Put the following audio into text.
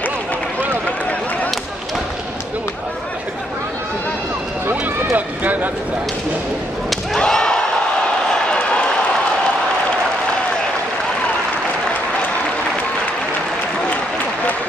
そういうことは嫌いなんだ。